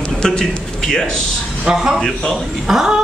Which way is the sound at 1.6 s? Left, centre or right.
Centre.